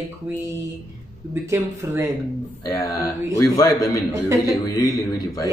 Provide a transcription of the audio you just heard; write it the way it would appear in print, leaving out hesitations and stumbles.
Like we became friends. Yeah, we vibe. I mean, we really, really, really vibe.